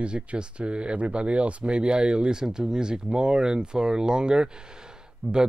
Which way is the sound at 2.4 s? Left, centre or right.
Centre.